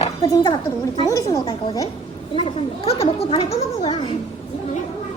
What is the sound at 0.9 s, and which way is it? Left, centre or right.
A woman's voice, centre.